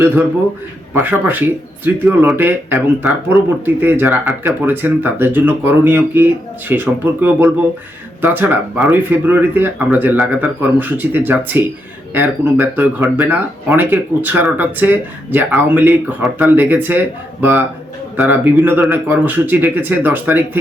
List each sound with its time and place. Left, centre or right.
0.9 s speech: centre